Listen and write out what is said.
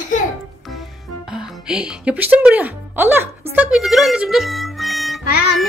Ah, yapıştım buraya. Allah, ıslak mıydı? Dur anneciğim dur. Hayır anne.